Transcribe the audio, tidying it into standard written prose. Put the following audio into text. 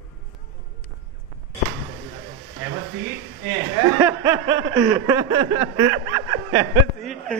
Have a seat. Have a seat.